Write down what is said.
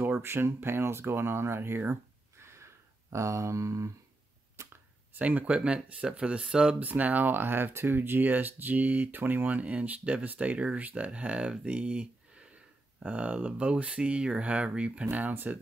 Absorption panels going on right here. Same equipment except for the subs now. I have two GSG 21-inch Devastators that have the Lievosi, or however you pronounce it.